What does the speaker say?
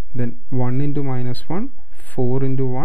Then 1 into minus 1, 4 into 1.